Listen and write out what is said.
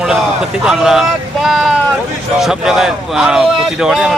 পক্ষ থেকে আমরা সব জায়গায় প্রতিটা ওয়ার্ডে আমরা।